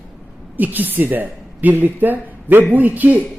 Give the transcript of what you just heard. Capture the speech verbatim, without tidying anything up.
İkisi de birlikte ve bu iki